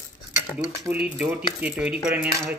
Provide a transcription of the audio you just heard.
দুধ পুলির ডোটিকে তৈরি করে নেওয়া হচ্ছে।